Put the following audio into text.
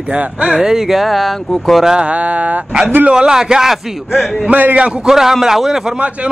Mahaygaan ku koraha. Cabdullow, Allaha kaa cafiyo. Mahaygaan ku koraha madaxweyne Farmaajo.